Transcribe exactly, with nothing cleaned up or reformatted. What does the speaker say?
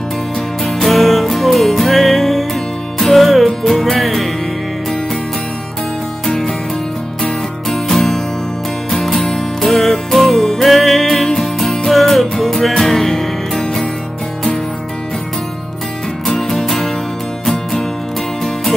Purple rain, purple rain. Purple rain, purple rain.